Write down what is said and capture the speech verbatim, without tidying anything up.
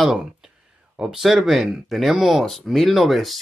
Observen, tenemos mil novecientos.